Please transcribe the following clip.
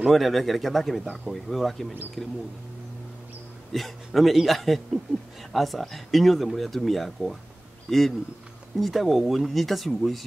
No reke thake mĩthako ĩ, we ũrakĩmenya ũkĩrĩ mũgĩ. No aca, inyuothe mũrĩ atumia akwa. Ĩni, nyitaga ũguo, nyita ciugo icio.